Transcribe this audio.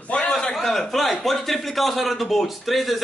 Pode mostrar aqui a câmera. Fly, pode triplicar o salário do Boltz. 3 vezes.